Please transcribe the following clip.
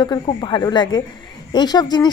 লোকের খুব ভালো লাগে এইসব জিনিস।